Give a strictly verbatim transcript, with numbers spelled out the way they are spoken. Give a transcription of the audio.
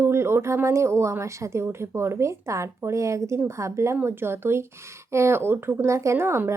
ওঠা মানে ও আমার সাথে উঠে পড়বে। তারপরে একদিন ভাবলাম ও যতই উঠুক না কেন আমরা।